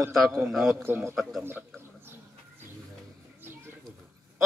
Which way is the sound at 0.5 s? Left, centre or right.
Centre.